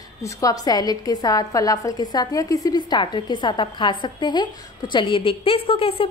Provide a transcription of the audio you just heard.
जिसको आप सैलेड के साथ, फलाफल के साथ या किसी भी स्टार्टर के साथ आप खा सकते हैं। तो चलिए देखते हैं इसको कैसे।